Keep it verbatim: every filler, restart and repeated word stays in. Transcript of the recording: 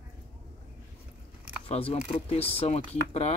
Fazer uma proteção aqui pra